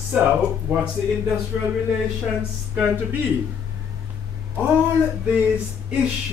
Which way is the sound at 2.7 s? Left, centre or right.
Centre.